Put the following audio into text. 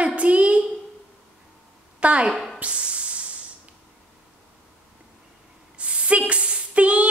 Types. 16.